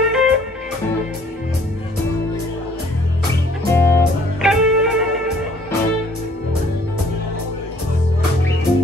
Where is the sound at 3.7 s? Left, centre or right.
Centre.